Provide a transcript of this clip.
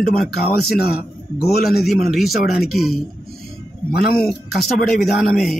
మనకు కావాల్సిన గోల్ అనేది మనం రీచ్ అవ్వడానికి మనము కష్టపడే విధానమే.